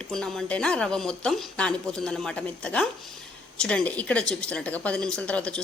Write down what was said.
పెట్టుకున్నామంటేనా రవ్వ మొత్తం నానిపోతుంది అనమాట మెత్తగా. చూడండి ఇక్కడ చూపిస్తున్నట్టుగా 10 నిమిషాల తర్వాత.